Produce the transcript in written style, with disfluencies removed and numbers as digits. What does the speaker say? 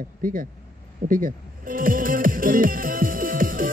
ठीक है, ठीक है, चलिए।